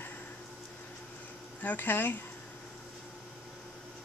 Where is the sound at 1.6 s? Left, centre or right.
Left.